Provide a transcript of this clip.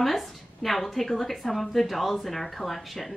Now we'll take a look at some of the dolls in our collection.